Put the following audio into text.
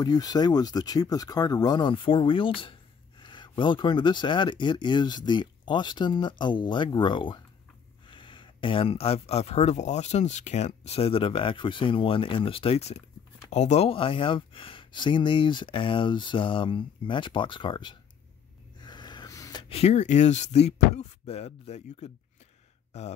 Would you say was the cheapest car to run on four wheels? Well, according to this ad, it is the Austin Allegro. And I've heard of Austins, can't say that I've actually seen one in the States, although I have seen these as Matchbox cars. Here is the poof bed that you could